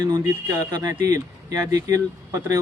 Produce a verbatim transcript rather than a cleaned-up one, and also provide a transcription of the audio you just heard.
नोंदीत क- करण्यात येईल. या देखील पत्र.